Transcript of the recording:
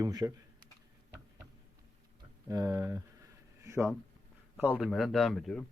Yumuşak. Şu an kaldığım yerden devam ediyorum.